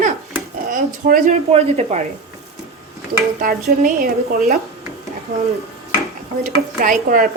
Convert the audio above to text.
না ঝরে ঝরে পড়ে যেতে পারে, তো তার জন্যেই এভাবে করলাম। এখন এখন এটাকে ফ্রাই করার।